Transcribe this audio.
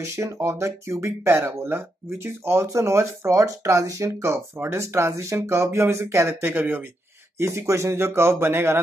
Of the cubic parabola, which is also known as Froude's transition curve. Froude's transition curve भी हम इसे कह देते हैं कभी कभी। इस इक्वेशन जो कर्व बनेगा ना।